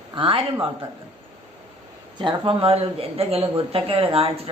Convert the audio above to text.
ആരും വളർത്തരുത്. ചെറുപ്പം മുതൽ എന്തെങ്കിലും കുരുത്തക്കേട് കാണിച്ചിട്ട്.